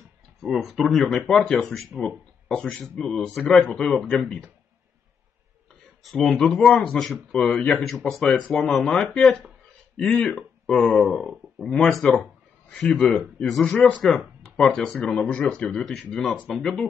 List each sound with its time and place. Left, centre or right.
0.4 s speech: centre
6.0 s speech: centre
7.0 s speech: centre
7.4 s speech: centre
15.8 s speech: centre